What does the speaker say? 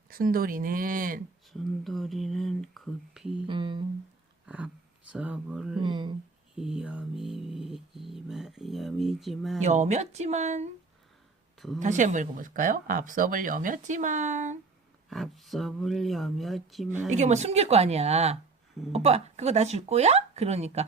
순돌이는 순돌이는 급히 앞섭을 여미지만 여몄지만 다시 한번 읽어볼까요? 앞섭을 여몄지만 앞섭을 여몄지만 이게 뭐 숨길 거 아니야. 오빠 그거 나 줄 거야? 그러니까.